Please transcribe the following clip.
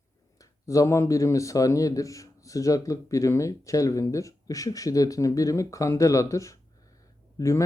Zaman birimi saniyedir. Sıcaklık birimi Kelvin'dir. Işık şiddetinin birimi kandeladır. Lümen.